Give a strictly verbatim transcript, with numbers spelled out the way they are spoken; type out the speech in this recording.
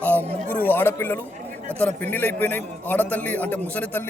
ఆ ముగ్గురు ఆడపిల్లలు, తన పెళ్ళిళ్ళు అయిపోయినాయి. ఆడతల్లి అంటే ముసలి తల్లి.